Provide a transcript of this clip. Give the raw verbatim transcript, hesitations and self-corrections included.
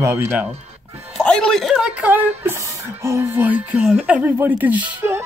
About me now. Finally, and I got it. Oh my god, everybody can shut.